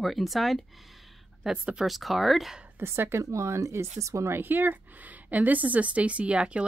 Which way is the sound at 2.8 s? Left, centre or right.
Right.